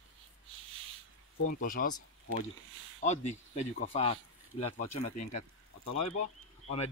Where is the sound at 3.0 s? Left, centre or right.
Centre.